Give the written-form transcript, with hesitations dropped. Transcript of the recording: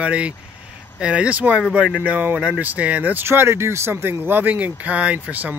And I just want everybody to know and understand, let's try to do something loving and kind for someone.